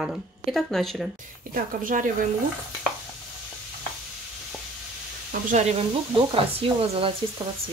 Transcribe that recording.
Итак, начали. Итак, обжариваем лук. Обжариваем лук до красивого золотистого цвета.